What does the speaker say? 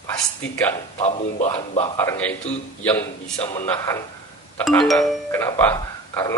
Pastikan tabung bahan bakarnya itu yang bisa menahan tekanan. Kenapa? Karena